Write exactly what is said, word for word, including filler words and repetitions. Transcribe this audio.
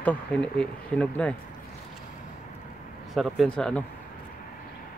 Ito, hin hinog na eh. Sarap yan sa ano.